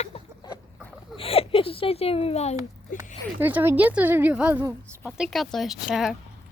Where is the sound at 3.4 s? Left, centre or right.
Centre.